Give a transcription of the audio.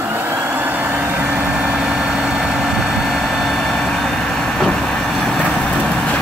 (no speech)